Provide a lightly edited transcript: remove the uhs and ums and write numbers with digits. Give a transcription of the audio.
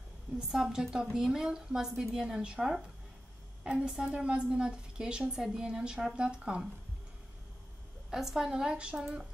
The subject of the email must be DNNSharp, and the sender must be notifications@dnnsharp.com. As final action,